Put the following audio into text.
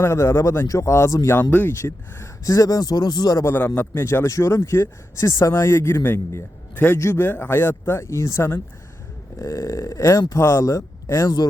Kadar arabadan çok ağzım yandığı için size ben sorunsuz arabalar anlatmaya çalışıyorum ki siz sanayiye girmeyin diye. Tecrübe hayatta insanın en pahalı, en zor.